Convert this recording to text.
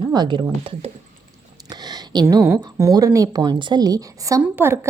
ವಾಗಿರುವಂಥದ್ದು. ಇನ್ನು ಮೂರನೇ ಪಾಯಿಂಟ್ಸಲ್ಲಿ ಸಂಪರ್ಕ.